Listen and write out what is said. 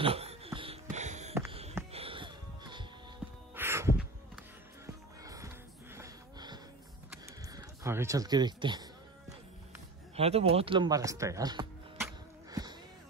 आगे चल के देखते हैं। है तो बहुत लंबा रास्ता है यार।